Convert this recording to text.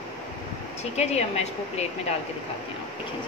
ठीक है जी, अब मैं इसको प्लेट में डाल के दिखाती हूँ। देखें जी।